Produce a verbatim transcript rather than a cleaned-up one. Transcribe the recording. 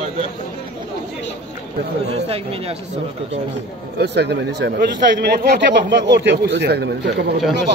Özünüz təqdim edərsiniz sonra danışarsınız. Öz təqdim edin zəhmət. Özünüz təqdim edin. Ortaya baxın, bax ortaya bu hissəyə. Öz təqdim edin zəhmət.